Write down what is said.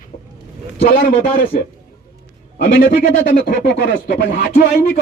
ચલણ વધારે છે. અમે નથી કહેતા તમે ખોટું કરો છો, તો પછી સાચું આઈ નહીં.